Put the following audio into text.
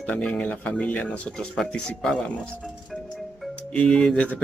También en la familia nosotros participábamos. Y desde